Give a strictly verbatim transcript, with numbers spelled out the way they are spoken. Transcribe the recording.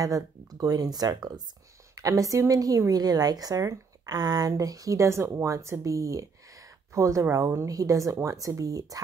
Going in circles. I'm assuming he really likes her and he doesn't want to be pulled around. He doesn't want to be tied.